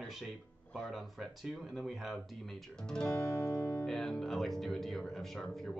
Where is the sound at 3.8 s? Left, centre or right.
Centre.